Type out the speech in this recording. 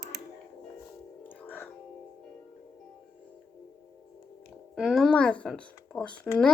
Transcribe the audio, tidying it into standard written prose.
Немає сенсу. Просто не.